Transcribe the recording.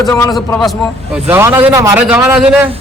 જવાનો છે પ્રવાસમાં? તો જવાના છે ને, મારે જવાના છે ને.